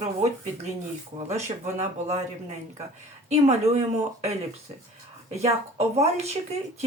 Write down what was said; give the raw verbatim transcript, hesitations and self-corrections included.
Проводь під лінійку, але щоб вона була рівненька. І малюємо еліпси. Як овальчики,